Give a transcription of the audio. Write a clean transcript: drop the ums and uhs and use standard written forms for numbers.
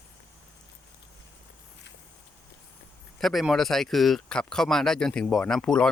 ถ้าเป็นมอเตอร์ไซค์คือขับเข้ามาได้จนถึงบ่อน้ำพุร้อน